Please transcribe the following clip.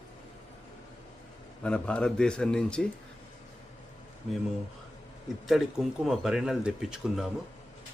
మన భారతదేశం నుంచి మేము ఇత్తడి కుంకుమ భరణలు తెప్పించుకున్నాము.